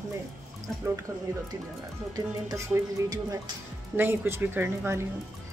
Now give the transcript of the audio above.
मैं अपलोड करूँगी 2-3 दिन बाद। 2-3 दिन तक कोई भी वीडियो मैं नहीं कुछ भी करने वाली हूँ।